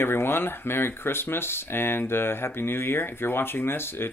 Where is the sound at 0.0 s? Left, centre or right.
Left.